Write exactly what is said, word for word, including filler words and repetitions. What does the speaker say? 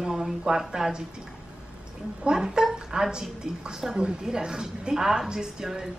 In quarta A G T. In quarta? A G T. Cosa vuol dire A G T? A gestione del